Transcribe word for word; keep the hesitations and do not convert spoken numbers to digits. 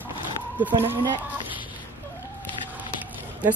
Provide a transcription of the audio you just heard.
The front of her neck. That's